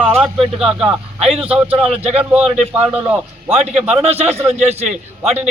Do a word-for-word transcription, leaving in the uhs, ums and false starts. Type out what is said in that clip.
Allotment కాక ఐదు సంవత్సరాల జగన్మోహన్ రెడ్డి పాలనలో వాటికి మరణశాసనం చేసి వాటిని.